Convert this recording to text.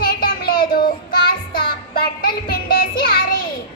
చేయటం లేదు, కాస్త బట్టలు పిండేసి ఆరేయి.